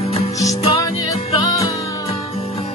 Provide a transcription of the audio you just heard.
Что не так?